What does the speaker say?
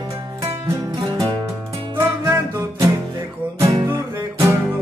Tornando triste con tu recuerdo.